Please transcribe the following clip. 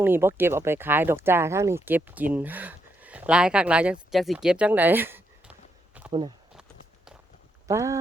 นี่บ่เก็บเอาไปขายดอกจ้าทางนี้เก็บกิน หลายคักหลายจักสิเก็บจังได พุ่นน่ะ ป้า